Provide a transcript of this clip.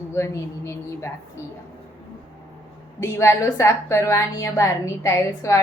એની ને એની બાકી. દિવાલો સાફ કરવાની, બહારની ટાઇલ્સ.